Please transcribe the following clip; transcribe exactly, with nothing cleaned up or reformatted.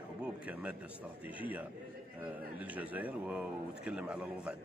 الحبوب كمادة استراتيجية للجزائر، وتكلم على الوضع.